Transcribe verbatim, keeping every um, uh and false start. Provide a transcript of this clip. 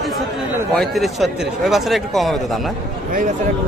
পঁয়ত্রিশ ছত্রিশ। ওই বাচ্চাটা একটু কম হবে তো দাম না?